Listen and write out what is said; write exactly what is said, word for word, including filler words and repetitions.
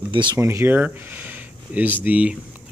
This one here is the